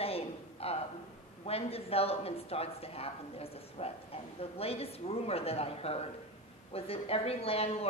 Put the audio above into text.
Same, when development starts to happen, there's a threat. And the latest rumor that I heard was that every landlord